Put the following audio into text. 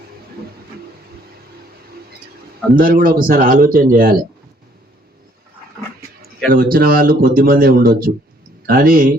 అందరు కూడా ఒకసారి ఆలోచన చేయాలి. ఇక్కడ వచ్చిన వాళ్ళు కొద్ది మందే ఉండొచ్చు, కానీ.